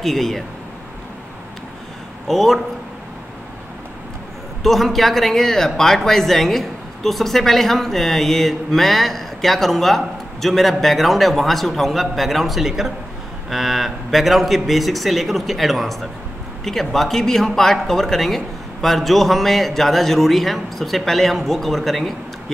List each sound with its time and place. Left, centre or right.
0.0 s speech: centre
2.2 s speech: centre
4.6 s speech: centre